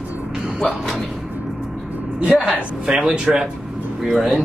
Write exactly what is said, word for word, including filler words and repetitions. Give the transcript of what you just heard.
Well, I mean, Yes! Family trip. We were in.